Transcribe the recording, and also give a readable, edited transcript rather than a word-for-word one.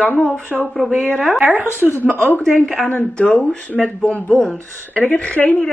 Of zo proberen. Ergens doet het me ook denken aan een doos met bonbons. En ik heb geen idee.